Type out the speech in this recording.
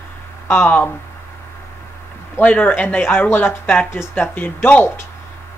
Later, and I really like the fact is that the adult